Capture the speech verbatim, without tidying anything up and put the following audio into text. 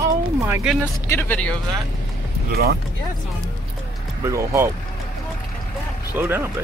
Oh my goodness, get a video of that. Is it on? Yeah, it's on. Big old hog. Look at that. Slow down, babe.